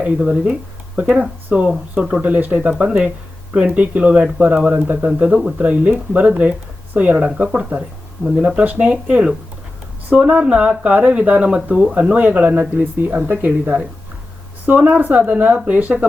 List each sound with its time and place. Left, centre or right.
0.0 s speech: centre
1.0 s speech: centre
1.5 s speech: centre
1.7 s speech: centre
2.2 s speech: right
10.4 s speech: centre